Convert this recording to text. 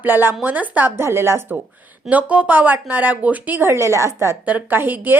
आपल्याला मनस्ताप झालेला असतो, नकोपा वाटणाऱ्या गोष्टी घडलेल्या असतात, तर काही.